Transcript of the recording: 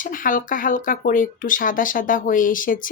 হালকা হালকা করে একটু সাদা সাদা হয়ে এসেছে।